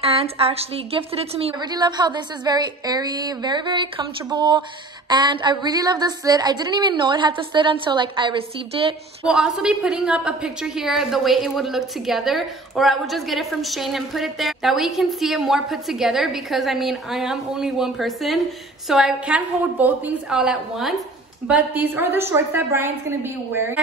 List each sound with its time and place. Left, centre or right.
0.0 s a woman's voice: right
9.2 s a woman's voice: centre